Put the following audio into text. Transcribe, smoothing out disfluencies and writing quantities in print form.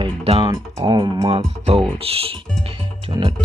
Down all my thoughts.